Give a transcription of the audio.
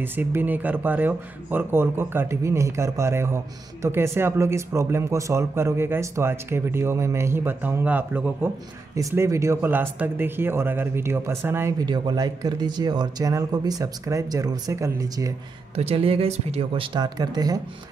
Receive भी नहीं कर पा रहे हो और कॉल को कट भी नहीं कर पा रहे हो। तो कैसे आप लोग इस प्रॉब्लम को सॉल्व करोगे गाइस, तो आज के वीडियो में मैं ही बताऊंगा आप लोगों को, इसलिए वीडियो को लास्ट तक देखिए और अगर वीडियो पसंद आए वीडियो को लाइक कर दीजिए और चैनल को भी सब्सक्राइब ज़रूर से कर लीजिए। तो चलिए गाइस वीडियो को स्टार्ट करते हैं।